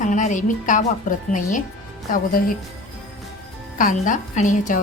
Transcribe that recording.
सांगणार आहे मी का वापरत नाही आहे. तर अगोदर हे कांदा आणि ह्याच्यावर.